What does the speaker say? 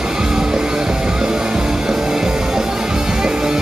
(no speech)